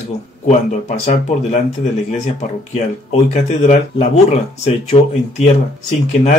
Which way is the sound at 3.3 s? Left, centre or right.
Left.